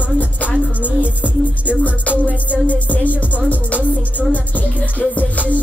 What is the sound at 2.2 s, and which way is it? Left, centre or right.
Music, left.